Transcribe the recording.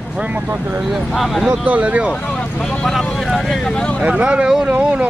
Fue el motor que le dio. Un motor le dio. El 911.